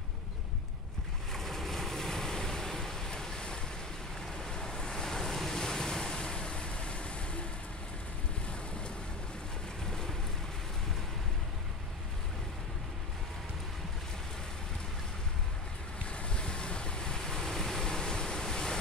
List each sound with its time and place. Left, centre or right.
1.3 s waves: centre; by 7.4 s left
9.8 s vehicle: centre
16.1 s waves: left